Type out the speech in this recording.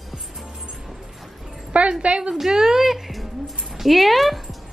First day was good? Yeah?